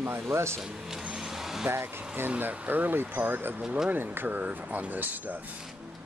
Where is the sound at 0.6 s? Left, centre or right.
Centre.